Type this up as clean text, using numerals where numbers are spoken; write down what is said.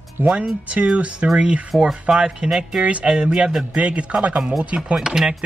1, 2, 3, 4, 5 connectors, and then we have the big, it's called like a multi-point connector.